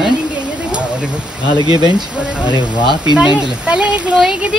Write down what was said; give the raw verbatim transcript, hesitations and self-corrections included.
देखो कहाँ लगी है बेंच। अरे वाह, तीन बेंच। पहले एक लोहे की थी।